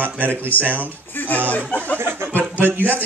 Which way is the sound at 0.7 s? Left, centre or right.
Left.